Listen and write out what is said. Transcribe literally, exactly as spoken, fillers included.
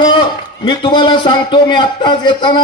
मी तुम्हाला सांगतो, मी आत्ताच येताना.